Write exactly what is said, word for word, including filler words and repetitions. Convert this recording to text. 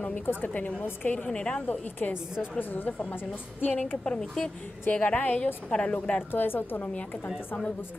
Que tenemos que ir generando y que estos procesos de formación nos tienen que permitir llegar a ellos para lograr toda esa autonomía que tanto estamos buscando.